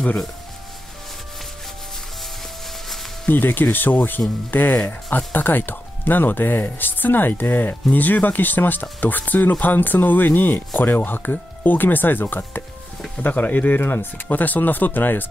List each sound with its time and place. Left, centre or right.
3.3 s speech: left
13.7 s speech: left
14.3 s speech: left